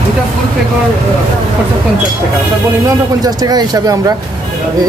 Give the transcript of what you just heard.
এটা ফুল প্যাকর খরচ 50 টাকা। সর্বনিম্ন আমরা 50 টাকা হিসাবে আমরা।